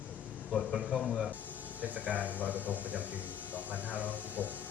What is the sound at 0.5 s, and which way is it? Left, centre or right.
Speech, centre.